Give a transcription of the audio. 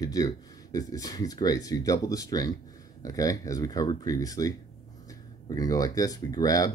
Do. It's great. So you double the string, okay, as we covered previously. We're going to go like this. We grab.